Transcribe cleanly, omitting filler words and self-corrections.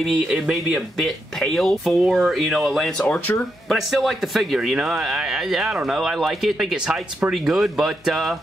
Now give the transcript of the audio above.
It may be a bit pale for, you know, a Lance Archer, but I still like the figure, you know. I don't know. I like it. I think his height's pretty good, but